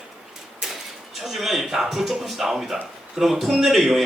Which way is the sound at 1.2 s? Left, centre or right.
Centre.